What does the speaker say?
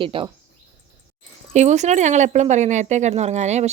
കേട്ടോ. ഇവൂസിനോട് ഞങ്ങൾ എപ്പോഴും പറയും നേരത്തെ കിടന്നുറങ്ങാനേ. പക്ഷേ.